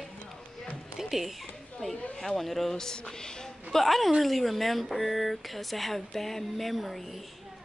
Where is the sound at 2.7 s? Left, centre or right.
Centre.